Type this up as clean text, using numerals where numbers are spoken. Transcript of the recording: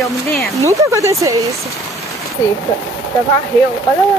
Menino. Nunca aconteceu isso. Cerca. Pra varrer. Olha lá.